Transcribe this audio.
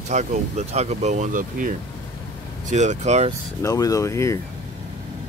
The Taco Bell one's up here. See the cars? Nobody's over here.